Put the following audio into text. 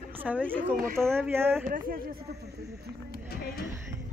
Sabes que como todavía... Gracias, Diosito, por permitirme.